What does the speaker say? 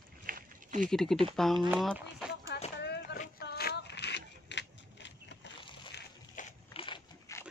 Ih, gede-gede banget.